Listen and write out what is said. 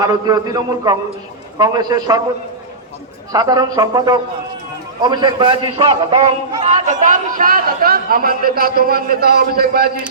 ভারতীয় তৃণমূল কংগ্রেসের সাধারণ সম্পাদক অভিষেক ব্যানার্জি স্বাগতম। স্বাগতম, স্বাগতম। আমার নেতা তোমার নেতা অভিষেক ব্যানার্জি।